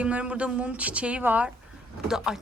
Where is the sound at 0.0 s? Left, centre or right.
Centre.